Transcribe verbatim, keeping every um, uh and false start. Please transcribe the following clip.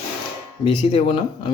বেশি দেবো না আমি।